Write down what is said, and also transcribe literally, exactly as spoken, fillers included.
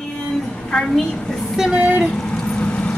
And our meat is simmered.